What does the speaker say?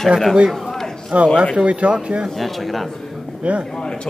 After we talked, yeah. Yeah, check it out. Yeah.